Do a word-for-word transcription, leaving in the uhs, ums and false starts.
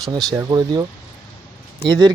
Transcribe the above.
সঙ্গে শেয়ার করে দিও। এদের।